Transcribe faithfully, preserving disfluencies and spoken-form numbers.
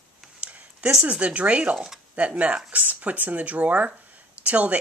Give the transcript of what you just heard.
This is the dreidel that Max puts in the drawer till the